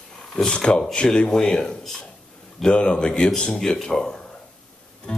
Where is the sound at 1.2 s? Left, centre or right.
Centre.